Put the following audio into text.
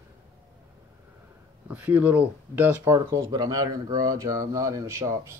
A few little dust particles, but I'm out here in the garage. I'm not in the shops.